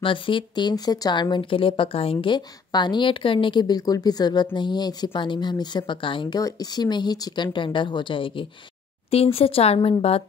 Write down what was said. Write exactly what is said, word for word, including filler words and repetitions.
मज़ीद तीन से चार मिनट के लिए पकाएंगे। पानी ऐड करने की बिल्कुल भी ज़रूरत नहीं है, इसी पानी में हम इसे पकाएंगे और इसी में ही चिकन टेंडर हो जाएगी। तीन से चार मिनट बाद।